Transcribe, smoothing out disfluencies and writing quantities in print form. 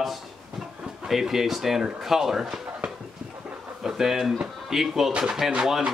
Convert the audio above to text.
APA standard color, but then equal to pin 1.